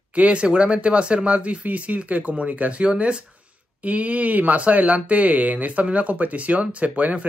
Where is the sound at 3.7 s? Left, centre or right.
Right.